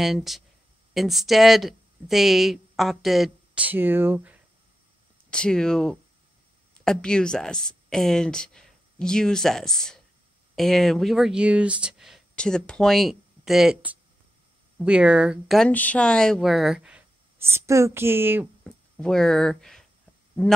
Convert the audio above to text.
And instead, they opted to abuse us and use us. And we were used to the point that we're gun shy, we're spooky, we're